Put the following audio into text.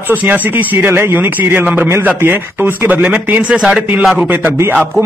786 की सीरियल है, unique serial number मिल जाती है, तो उसके बदले में 3 से 3.5 लाख रुपए तक भी आपको।